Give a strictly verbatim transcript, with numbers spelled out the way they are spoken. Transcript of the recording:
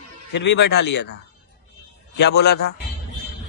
फिर भी बैठा लिया था। क्या बोला था?